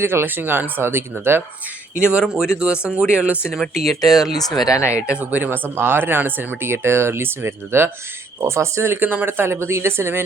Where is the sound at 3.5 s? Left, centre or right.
Centre.